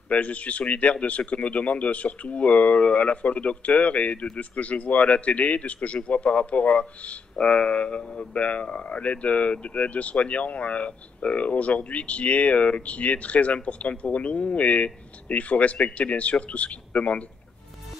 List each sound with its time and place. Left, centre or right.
0.1 s speech: left